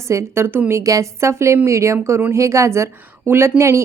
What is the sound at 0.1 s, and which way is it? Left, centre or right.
Speech, right.